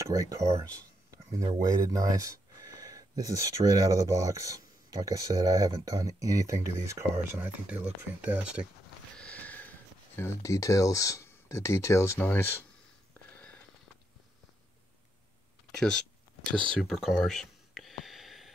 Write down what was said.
Great cars. I mean, they're weighted nice. This is straight out of the box. Like I said, I haven't done anything to these cars, and I think they look fantastic. You know, the details nice. Just super cars.